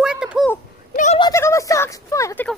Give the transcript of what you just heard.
At the pool. No, I want to take off my socks. Fine, I'll take off.